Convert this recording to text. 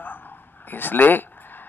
इसलिए।